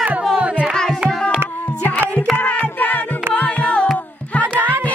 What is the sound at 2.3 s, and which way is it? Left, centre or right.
Music, left.